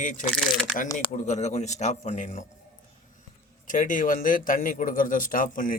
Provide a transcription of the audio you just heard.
செடியோட தண்ணி கொடுக்கறத கொஞ்சம் ஸ்டாப் பண்ணிடணும். செடி வந்து தண்ணி கொடுக்கறத ஸ்டாப் பண்ணி.